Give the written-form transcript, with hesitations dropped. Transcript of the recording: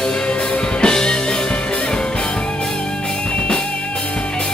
(no speech)